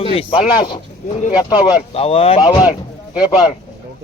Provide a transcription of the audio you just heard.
50, 51, 52, 52, 53.